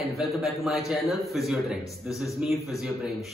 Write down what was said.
And welcome back to my channel Physiotrendz. This is me, Physio Prem.